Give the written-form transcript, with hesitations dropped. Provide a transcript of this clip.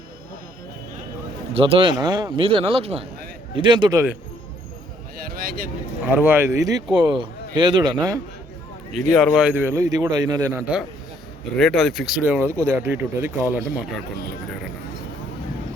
జతవేనా? మీదేనా లక్ష్మ? ఇది ఎంత ఉంటుంది? 65. ఇది పేదుడనా? ఇది 65,000. ఇది కూడా అయినదేనంట. రేట్ అది ఫిక్స్డ్ ఏముండదు, కొద్దిగా అటు ఇటు ఉంటుంది. కావాలంటే మాట్లాడుకోండి మళ్ళీ మీరు ఎవరైనా.